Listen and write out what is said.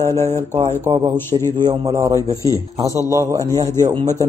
لا يلقى عقابه الشديد يوم لا ريب فيه. عسى الله أن يهدي أمة.